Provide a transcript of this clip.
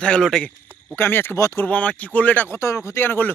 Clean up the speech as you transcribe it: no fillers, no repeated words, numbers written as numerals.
কোথায় গেল ওটাকে? ওকে আমি আজকে বধ করবো। আমার কি করলো এটা, কত ক্ষতি কেন করলো?